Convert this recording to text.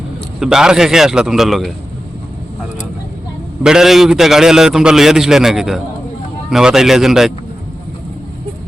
তো আর খে খে আসলা তোমরা লগে? বেটারে কিতা গাড়ি আলারে তোমরা লইয়া দিছিলে না কিতা? না বাতাইলে এজেন্ট।